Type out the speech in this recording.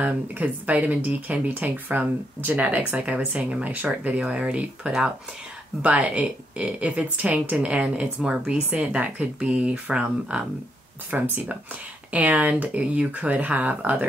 Because vitamin D can be tanked from genetics, like I was saying in my short video I already put out. But if it's tanked and it's more recent, that could be from SIBO. And you could have other